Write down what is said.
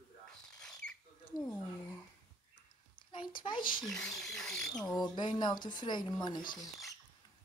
Oh, klein twijsje. Oh, ben je nou tevreden, mannetje?